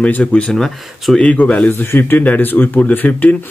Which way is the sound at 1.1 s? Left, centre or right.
Centre.